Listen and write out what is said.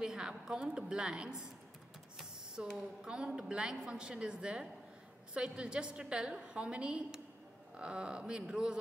We have COUNTBLANKS. So count blank function is there. So it will just tell how many rows.